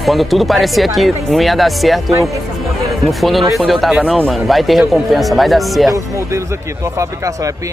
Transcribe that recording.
Quando tudo parecia que não ia dar certo, no fundo, no fundo eu tava: não, mano, vai ter recompensa, vai dar certo. Os modelos aqui, tua fabricação é.